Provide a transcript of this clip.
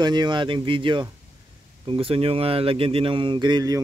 Niyo yung ating video. Kung gusto niyo nga lagyan din ng grill yung